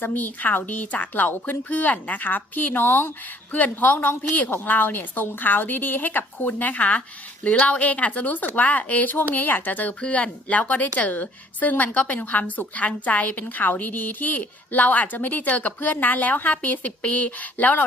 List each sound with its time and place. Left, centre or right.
0.0 s speech: left